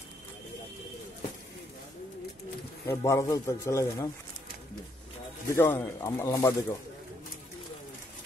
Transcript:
12 साल तक चलेगा ना? दिखाओ, लंबा दिखाओ।